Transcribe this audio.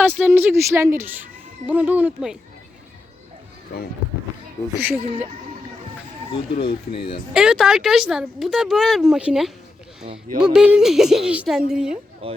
Kaslarınızı güçlendirir. Bunu da unutmayın. Tamam. Şu şekilde. Durdur o makineyi de. Evet arkadaşlar, bu da böyle bir makine. Ha, Bu belinizi güçlendiriyor.